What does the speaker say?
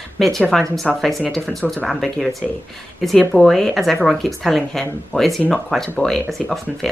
Mitya finds himself facing a different sort of ambiguity. Is he a boy, as everyone keeps telling him, or is he not quite a boy, as he often feels?